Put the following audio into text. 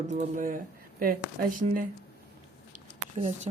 Vallahi ya. Ve ben şimdi şöyle açacağım.